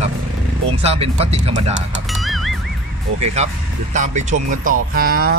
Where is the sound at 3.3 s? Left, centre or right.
Right.